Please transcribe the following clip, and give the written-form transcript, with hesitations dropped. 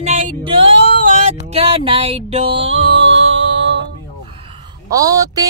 I do? What can I do? OT.